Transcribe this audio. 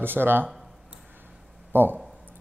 Será? Bom,